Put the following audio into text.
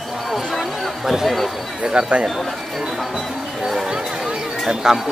Jakartanya, Pak. Ayam kampung.